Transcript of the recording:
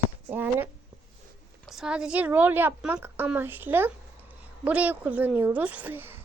Yani sadece rol yapmak amaçlı burayı kullanıyoruz.